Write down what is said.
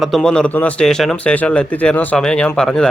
നടത്തുമ്പോൾ നിർത്തുന്ന സ്റ്റേഷനും സ്റ്റേഷനിൽ എത്തിച്ചേരുന്ന സമയം ഞാൻ പറഞ്ഞു.